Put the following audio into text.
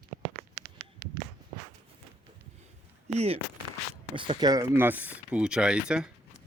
І ось таке у нас виходить.